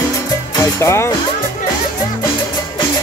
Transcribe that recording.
Ahí está.